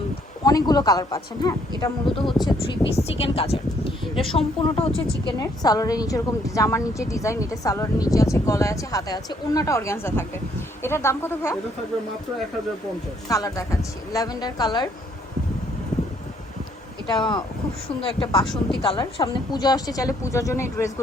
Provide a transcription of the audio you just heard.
অনেকগুলো কালার পাচ্ছেন। হ্যাঁ, এটা মূলত হচ্ছে three piece chicken কাজের। এটা সম্পূর্ণটা হচ্ছে চিকেনের। সালোয়ারের নিচে এরকম জামার নিচে ডিজাইন, এটা সালোয়ারের নিচে আছে, গলায় আছে, হাতে আছে, ওড়নাটা অর্গ্যানজা থাকবে। এটার দাম কত ভাইয়া? এটা থাকবে মাত্র 1050। কালার দেখাচ্ছি, ল্যাভেন্ডার কালার, এটা খুব সুন্দর একটা বাসন্তী কালার। সামনে পূজা আসছে, চাইলে পূজার জন্য এই ড্রেসগুলো।